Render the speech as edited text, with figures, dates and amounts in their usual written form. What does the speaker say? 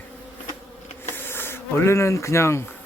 원래는 그냥.